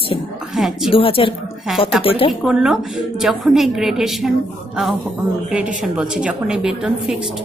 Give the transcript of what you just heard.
হ্যাঁ, 2000 হ্যাঁ, তারপরে কি করলো, যখন এই গ্রেডেশন বলছি, যখন এই বেতন ফিক্সড।